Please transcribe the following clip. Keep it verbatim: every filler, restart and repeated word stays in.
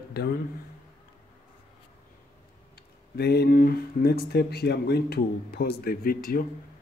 Down. Then next step here, I'm going to pause the video.